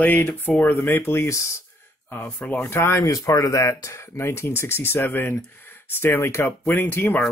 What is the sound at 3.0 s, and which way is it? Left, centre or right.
Speech, left.